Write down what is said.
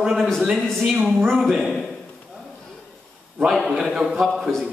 Real name is Lindsay Rubin. Right, we're going to go pub quizzing.